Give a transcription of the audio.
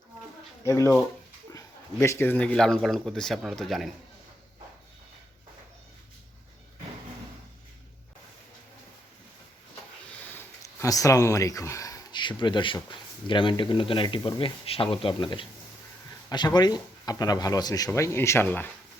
এগুলো বেশ কিছুদিন থেকে লালন পালন করতেছি, আপনারা তো জানেন। আসসালামু আলাইকুম সুপ্রিয় দর্শক, গ্রামীণ টেকের নতুন আরেকটি পর্বে স্বাগত আপনাদের। আশা করি আপনারা ভালো আছেন সবাই ইনশাআল্লাহ।